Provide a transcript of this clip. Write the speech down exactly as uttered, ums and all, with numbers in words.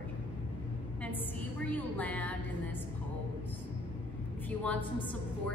And see where you land in this pose. If you want some support,